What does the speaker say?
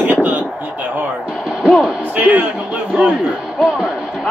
Hit that hard. 1, Stay down and live longer. 4.